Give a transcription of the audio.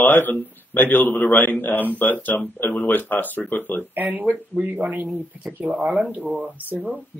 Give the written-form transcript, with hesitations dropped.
and maybe a little bit of rain, but it would always pass through quickly. And were you on any particular island or several?